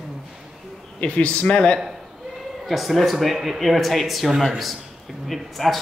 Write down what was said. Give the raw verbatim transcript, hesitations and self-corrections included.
If you smell it just a little bit, it irritates your nose. It- It's actually